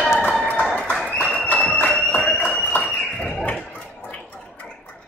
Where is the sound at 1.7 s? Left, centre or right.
Centre.